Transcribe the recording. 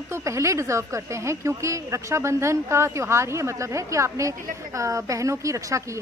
तो पहले डिजर्व करते हैं, क्योंकि रक्षाबंधन का त्यौहार ही मतलब है कि आपने बहनों की रक्षा की।